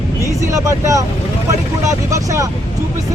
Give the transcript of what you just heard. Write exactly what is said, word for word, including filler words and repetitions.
బీసీల పట్ల ఇప్పటికి కూడా వివక్ష చూపిస్తున్న.